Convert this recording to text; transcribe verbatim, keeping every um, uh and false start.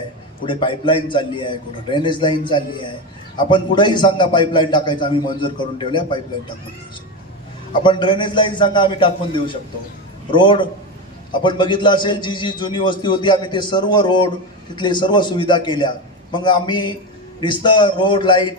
कुठे पाईपलाईन चालली आहे, कुठे ड्रेनेज लाईन चालली आहे. आपण कुठेही सांगा पाईपलाईन टाकायचं, आम्ही मंजूर करून ठेवल्या, पाईपलाईन टाकून देऊ शकतो. आपण ड्रेनेज लाईन सांगा, आम्ही टाकून देऊ शकतो. रोड आपण बघितलं असेल, जी जी जुनी वस्ती होती, आम्ही ते सर्व रोड, तिथले सर्व सुविधा केल्या. मग आम्ही नुसतं रोड, लाईट.